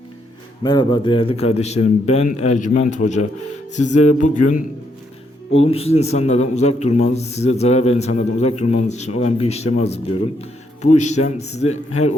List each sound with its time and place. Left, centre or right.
0.6 s a man's voice: centre
5.6 s a man's voice: left